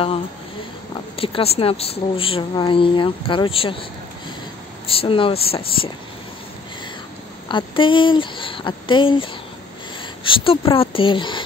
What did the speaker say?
Прекрасное обслуживание. Короче, все на высоте. Отель, отель. Что про отель?